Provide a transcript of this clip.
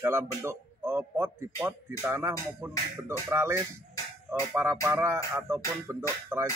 Dalam bentuk pot, di pot, di tanah maupun bentuk tralis, para-para ataupun bentuk tralis.